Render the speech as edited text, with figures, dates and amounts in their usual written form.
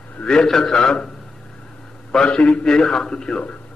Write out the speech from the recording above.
Վերջացավ բոլշևիկների հաղթությունով։